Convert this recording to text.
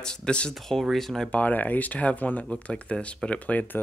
This is the whole reason I bought it. I used to have one that looked like this, but it played the